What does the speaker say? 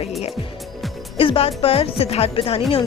रही है। इस बात पर सिद्धार्थ पिठानी ने।